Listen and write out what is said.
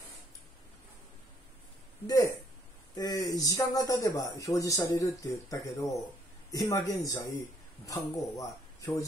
で、時間が経てば表示されるって言ったけど、今現在番号は表示。